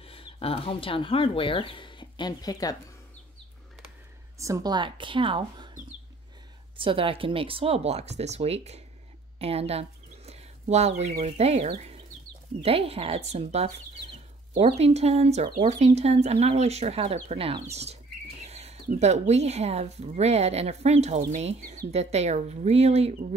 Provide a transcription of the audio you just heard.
Hometown Hardware and pick up some black cow so that I can make soil blocks this week. And while we were there, they had some Buff Orpingtons or Orpingtons. I'm not really sure how they're pronounced. But we have read, and a friend told me, that they are really,